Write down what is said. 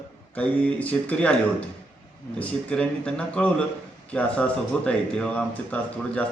काही शेतकरी आले होते. तर शेतकऱ्यांनी त्यांना कळवलं की असं असं होत आहे, तेव्हा आमचे तास थोडं जास्त.